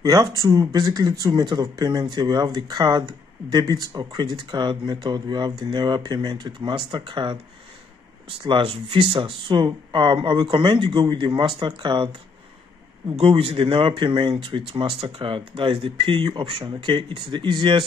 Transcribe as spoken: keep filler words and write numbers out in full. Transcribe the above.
We have two, basically two methods of payment here. We have the card, debit or credit card method. We have the Naira payment with MasterCard slash Visa. So um, I recommend you go with the MasterCard, go with the Naira payment with MasterCard. That is the PayU option. Okay, it's the easiest.